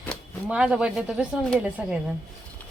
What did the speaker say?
माझा बर्थडे तर विसरून गेले सगळेजण.